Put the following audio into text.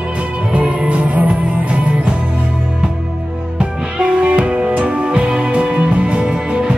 (no speech)